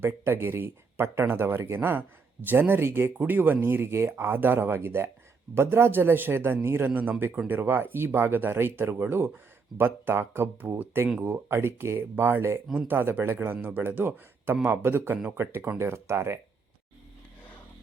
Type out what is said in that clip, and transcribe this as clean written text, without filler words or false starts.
ಬೆಟ್ಟಗೇರಿ ಪಟ್ಟಣದವರೆಗಿನ ಜನರಿಗೆ ಕುಡಿಯುವ ನೀರಿಗೆ ಆಧಾರವಾಗಿದೆ. ಭದ್ರಾ ಜಲಾಶಯದ ನೀರನ್ನು ನಂಬಿಕೊಂಡಿರುವ ಈ ಭಾಗದ ರೈತರುಗಳು ಭತ್ತ, ಕಬ್ಬು, ತೆಂಗು, ಅಡಿಕೆ, ಬಾಳೆ ಮುಂತಾದ ಬೆಳೆಗಳನ್ನು ಬೆಳೆದು ತಮ್ಮ ಬದುಕನ್ನು ಕಟ್ಟಿಕೊಂಡಿರುತ್ತಾರೆ.